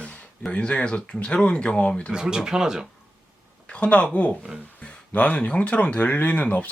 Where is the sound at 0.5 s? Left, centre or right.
Centre.